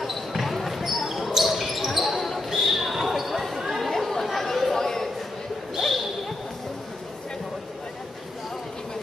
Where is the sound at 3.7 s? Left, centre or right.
Centre.